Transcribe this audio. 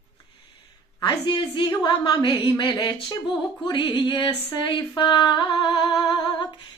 Azi e ziua mamei mele, ce bucurie să-i fac!